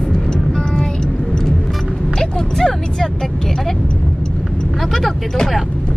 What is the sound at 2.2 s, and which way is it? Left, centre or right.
Vehicle, centre.